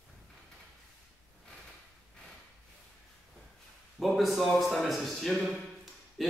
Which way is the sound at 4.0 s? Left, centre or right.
Centre.